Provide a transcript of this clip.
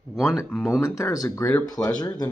One moment there is a greater pleasure than